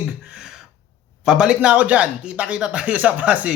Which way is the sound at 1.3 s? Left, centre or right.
Right.